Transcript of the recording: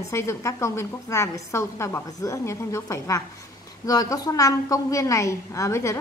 Xây dựng các công viên quốc gia, về sâu chúng ta bỏ vào giữa, nhớ thêm dấu phẩy vào. Rồi câu số 5, công viên này bây giờ rất.